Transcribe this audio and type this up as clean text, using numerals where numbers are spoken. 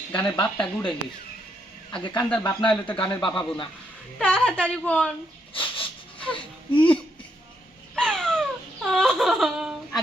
গানের বাপটা গুড়ে নিস আগে, কান্দার বাপ না হলে তো গানের বাপ হবো না। তাড়াতাড়ি কোন।